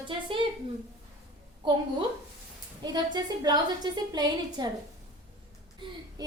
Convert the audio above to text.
వచ్చేసి కొంగు, ఇది వచ్చేసి బ్లౌజ్ వచ్చేసి ప్లెయిన్ ఇచ్చాడు.